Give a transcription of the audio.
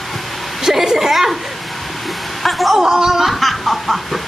谁谁啊？啊哦！